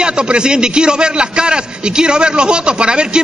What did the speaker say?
Presidente, y quiero ver las caras y quiero ver los votos para ver quién.